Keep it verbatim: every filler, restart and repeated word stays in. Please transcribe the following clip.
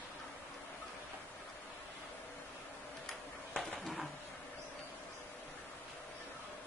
นะคะ